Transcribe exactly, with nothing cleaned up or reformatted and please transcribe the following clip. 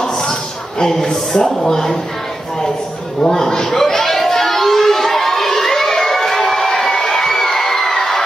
And someone has won.